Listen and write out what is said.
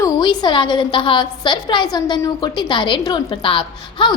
ಊಹಿಸಲಾಗದಂತಹ surprise ಒಂದನ್ನು ಕೊಟ್ಟಿದ್ದಾರೆ drone Pratap. ಹೌದು.